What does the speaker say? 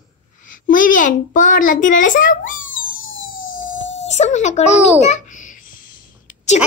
Muy bien, por la tirolesa. ¡Uy! Somos la coronita. Chicos.